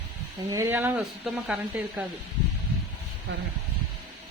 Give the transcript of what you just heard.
எங்கள் ஏரியாலாம் சுத்தமாக கரண்ட்டே இருக்காது பாருங்க.